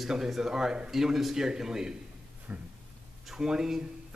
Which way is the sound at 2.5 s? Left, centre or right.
Right.